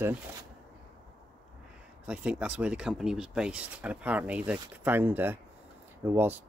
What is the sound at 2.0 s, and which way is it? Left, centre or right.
Speech, centre.